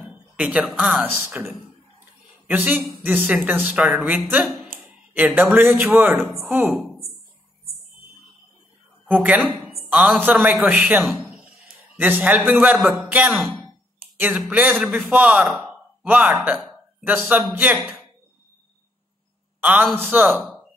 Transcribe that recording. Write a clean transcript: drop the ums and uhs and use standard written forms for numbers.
Teacher asked. You see, this sentence started with a WH word, who. Who can answer my question? This helping verb can is placed before what? The subject answer.